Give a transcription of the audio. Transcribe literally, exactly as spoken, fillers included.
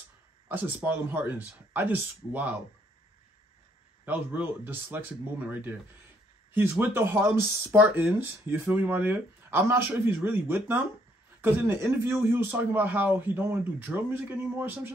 I said Sparlem Hartons. I just, wow. That was real dyslexic moment right there. He's with the Harlem Spartans. You feel me, my nigga? I'm not sure if he's really with them. Because in the interview, he was talking about how he don't want to do drill music anymore or something.